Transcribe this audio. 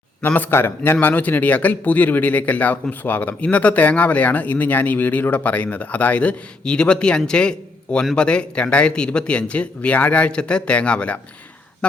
നമസ്കാരം, ഞാൻ മനോജ് നെടിയാക്കൽ. പുതിയൊരു വീഡിയോയിലേക്ക് എല്ലാവർക്കും സ്വാഗതം. ഇന്നത്തെ തേങ്ങാവിലയാണ് ഇന്ന് ഞാൻ ഈ വീഡിയോയിലൂടെ പറയുന്നത്. അതായത് 25/9/2025 വ്യാഴാഴ്ചത്തെ തേങ്ങാവില.